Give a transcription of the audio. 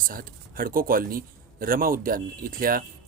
वसाहत, हडको कॉलनी, रमा उद्यान इथल्या.